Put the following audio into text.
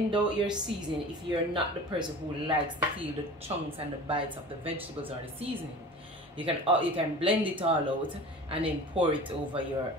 Out your seasoning if you're not the person who likes to feel the chunks and the bites of the vegetables or the seasoning. You can blend it all out and then pour it over your